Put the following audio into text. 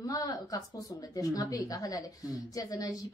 མ་དཀགས་པོ་སོང་ལེ། ཏེ་ལྔ་པའི་ཀ་ཧ་ལ་ལེ། ཅི་ཟེར་ན་བཞི་